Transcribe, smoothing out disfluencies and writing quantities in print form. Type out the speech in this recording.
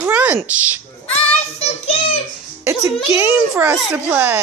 Crunch. It's a game for us to play.